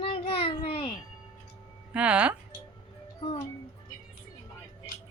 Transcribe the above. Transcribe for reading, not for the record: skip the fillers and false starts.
हा. हो.